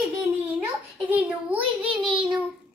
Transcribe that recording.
ఇది నేను, ఇది నువ్వు, ఇది నేను.